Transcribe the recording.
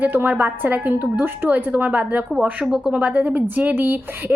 যে তোমার বাচ্চারা কিন্তু দুষ্টু হয়েছে, তোমার বাচ্চারা খুব অসভ্য, তোমার বাচ্চারা খুব জেদি।